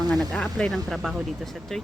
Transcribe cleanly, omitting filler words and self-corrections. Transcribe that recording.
Mga nag-a-apply ng trabaho dito sa Turkey.